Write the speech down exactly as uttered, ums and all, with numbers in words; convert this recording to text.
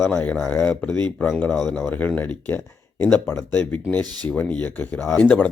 கதாநாயகனாக பிரதீப் ரங்கநாதன் அவர்கள் நடிக்க இந்த படத்தை விக்னேஷ் சிவன் இயக்குகிறார். இந்த படத்தை.